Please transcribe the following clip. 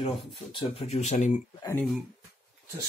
to produce any to